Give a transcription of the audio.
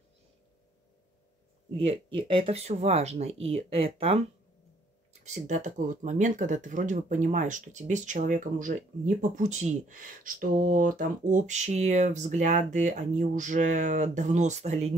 И это все важно. И это всегда такой вот момент, когда ты вроде бы понимаешь, что тебе с человеком уже не по пути, что там общие взгляды, они уже давно стали.